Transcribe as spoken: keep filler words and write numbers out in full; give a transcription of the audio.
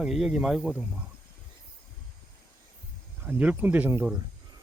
여기 말고도 막 한 열 군데 정도를.